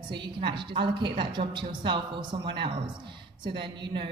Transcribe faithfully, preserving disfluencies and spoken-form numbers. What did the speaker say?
So you can actually just allocate that job to yourself or someone else. So then you know.